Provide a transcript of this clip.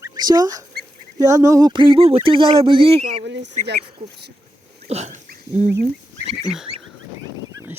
Все, я ногу прийму, бо ти зараз мені. А вони сидять в купці. Угу.